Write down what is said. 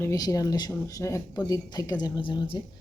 বেশি রানলে সমস্যা, এক পদই থেকে যায় মাঝে মাঝে।